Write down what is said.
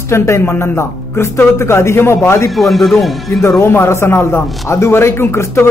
Constantine மன்னன் தான். கிறிஸ்தவத்துக்கு அதிகமா பாதிப்பு வந்ததும் இந்த ரோம அரசனால் தான். அது வரைக்கும் கிறிஸ்தவ